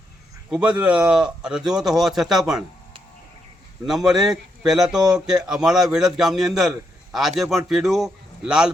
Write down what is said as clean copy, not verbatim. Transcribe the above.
ખૂબ જ રજૂઆત હોવા છતાં પણ નંબર 1 પહેલાં તો કે અમારા વેડચ ગામની અંદર આજે પણ પીડું લાલ.